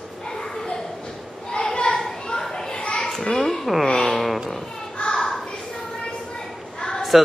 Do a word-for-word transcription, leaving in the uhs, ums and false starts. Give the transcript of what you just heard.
Mm. So.